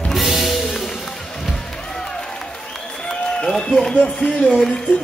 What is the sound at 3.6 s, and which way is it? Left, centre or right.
Run, centre.